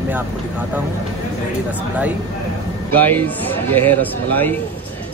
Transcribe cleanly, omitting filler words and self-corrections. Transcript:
मैं आपको दिखाता हूँ मेरी रसमलाई। गाइस ये है रसमलाई।